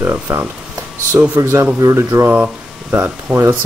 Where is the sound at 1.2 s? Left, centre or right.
Right.